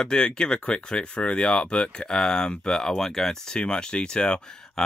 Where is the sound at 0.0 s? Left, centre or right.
Centre.